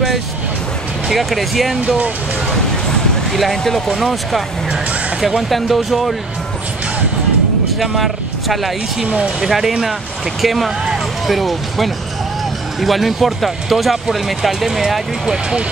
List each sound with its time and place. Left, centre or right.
1.1 s speech: centre
1.8 s speech: right
2.5 s speech: centre
5.5 s speech: centre
7.8 s speech: centre
9.0 s speech: right
9.4 s speech: centre